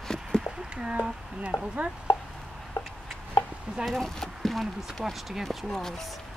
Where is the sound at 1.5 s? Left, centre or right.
Left.